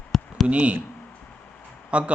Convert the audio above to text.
근이 아까.